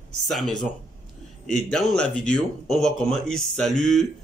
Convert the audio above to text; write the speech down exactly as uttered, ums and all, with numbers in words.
Sa maison. Et dans la vidéo, on voit comment il salue.